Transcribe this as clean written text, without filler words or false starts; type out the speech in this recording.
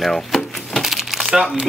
No. Stop.